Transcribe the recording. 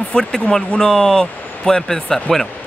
Fuerte como algunos pueden pensar. Bueno,